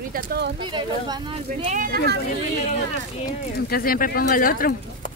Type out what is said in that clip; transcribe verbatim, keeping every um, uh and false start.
Yo siempre pongo el otro.